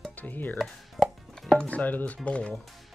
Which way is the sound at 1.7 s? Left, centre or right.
Left.